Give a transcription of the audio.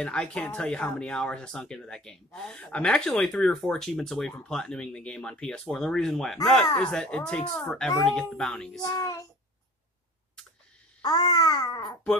And I can't tell you how many hours I sunk into that game. I'm actually only 3 or 4 achievements away from platinuming the game on PS4. The reason why I'm not is that it takes forever to get the bounties. But